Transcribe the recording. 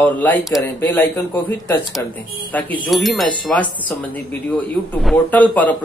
और लाइक करें, bell icon को भी टच कर दें ताकि जो भी मैं स्वास्थ्य संबंधी video YouTube portal पर।